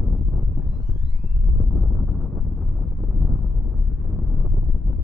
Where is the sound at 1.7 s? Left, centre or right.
Centre.